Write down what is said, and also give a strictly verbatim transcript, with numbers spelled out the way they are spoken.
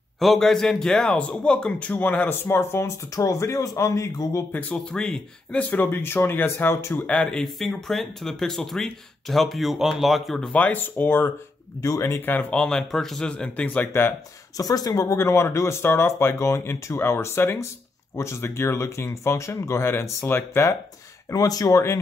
Hello guys and gals, welcome to One How to Smartphones tutorial videos on the Google Pixel three. In this video, I'll be showing you guys how to add a fingerprint to the Pixel three to help you unlock your device or do any kind of online purchases and things like that. So first thing what we're gonna wanna do is start off by going into our settings, which is the gear looking function. Go ahead and select that. And once you are in